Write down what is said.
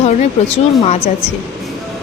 ধরনের প্রচুর মাছ আছে।